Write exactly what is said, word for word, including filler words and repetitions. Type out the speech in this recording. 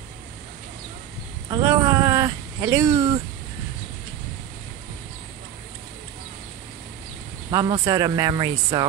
Aloha. Hello. I'm almost out of memory, so.